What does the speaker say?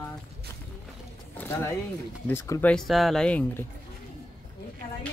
Está la Ingrid. Disculpa, ahí está la Ingrid.